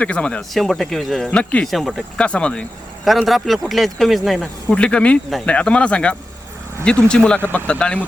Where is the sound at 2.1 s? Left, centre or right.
Centre.